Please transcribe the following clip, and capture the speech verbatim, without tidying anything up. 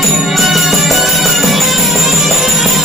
(no speech)